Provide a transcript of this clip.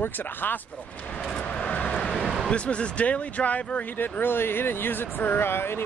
Works at a hospital. This was his daily driver. He didn't use it for any